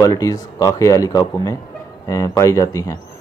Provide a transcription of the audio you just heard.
Qualities Kakhe आली कापू में पाई जाती हैं।